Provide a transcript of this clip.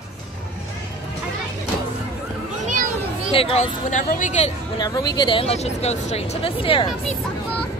Okay, girls, whenever we get in, let's just go straight to the stairs.